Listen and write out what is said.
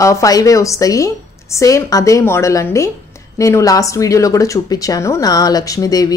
5 వస్తాయి. సేమ్ అదే మోడల్ అండి. నేను లాస్ట్ వీడియోలో కూడా చూపించాను నా లక్ష్మీదేవి.